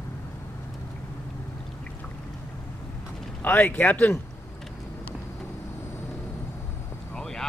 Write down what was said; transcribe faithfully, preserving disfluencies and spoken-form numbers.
Aye, Captain. Oh, yeah.